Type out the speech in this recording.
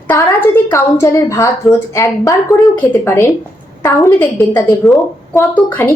তারা যদি কাউন চালের ভাত রোজ একবার করেও খেতে পারেন, তাহলে দেখবেন তাদের রোগ কতখানি।